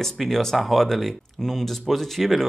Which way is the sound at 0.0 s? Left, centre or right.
Centre.